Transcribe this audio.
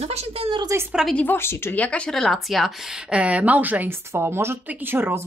No właśnie ten rodzaj sprawiedliwości, czyli jakaś relacja, małżeństwo, może tutaj jakiś rozwód.